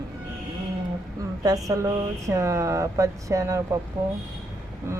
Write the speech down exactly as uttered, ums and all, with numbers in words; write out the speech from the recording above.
పెసలు, పచ్చిశనగపప్పు.